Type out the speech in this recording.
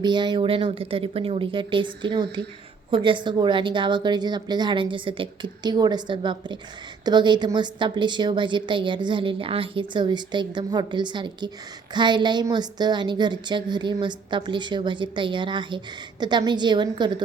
बिया एवढ्या नव्हत्या तरी पण एवढी काय टेस्टी नव्हती, खूप जास्त गोड. आणि गावाकडे जे आपल्या झाडांचे असतात त्या किती गोड असतात, बापरे. तर बघा इथं मस्त आपली शेवभाजी तयार झालेली आहे, चविष्ट एकदम हॉटेलसारखी, खायलाही मस्त आणि घरच्या घरी मस्त आपली शेवभाजी तयार आहे. तर आम्ही जेवण करतो.